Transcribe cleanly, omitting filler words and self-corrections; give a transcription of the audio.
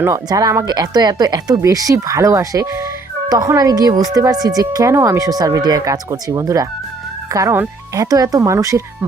যারা আমাকে এত এত এত বেশি ভালোবাসে, তখন আমি গিয়ে বুঝতে পারছি যে কেন আমি সোশ্যাল মিডিয়ায় কাজ করছি বন্ধুরা। কারণ এত এত মানুষের।